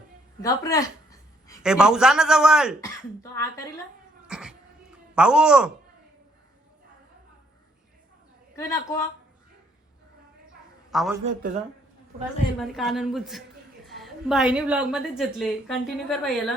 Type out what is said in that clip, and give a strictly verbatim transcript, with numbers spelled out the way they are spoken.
गप रे. ए भाऊ, जा ना जवळ. तो आकारीला. भाऊ. क नको. आवाज नाही येत त्याचा. तो कसा येईल माझे कानन बुच. बाईने ब्लॉग मध्येच घेतले. कंटिन्यू कर बाई याला.